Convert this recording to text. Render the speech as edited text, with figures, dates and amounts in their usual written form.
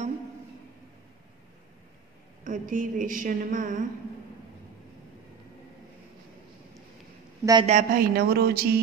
અધિવેશનમાં Dadabhai Naoroji.